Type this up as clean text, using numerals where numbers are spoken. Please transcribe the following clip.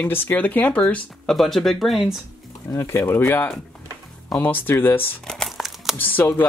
To scare the campers. A bunch of big brains. Okay, what do we got? Almost through this. I'm so glad.